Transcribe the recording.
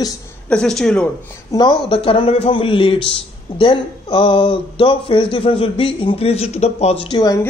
Resistive load. Now the current waveform will leads. Then the phase difference will be increased to the positive angle.